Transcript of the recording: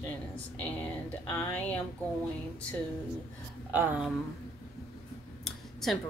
And I am going to temper.